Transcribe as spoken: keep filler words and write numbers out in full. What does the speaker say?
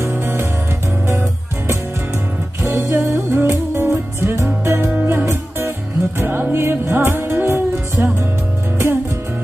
แค่จะรู้ว่าเธอเป็นไง ข่าวคราวเงียบหายเมื่อจาก กัน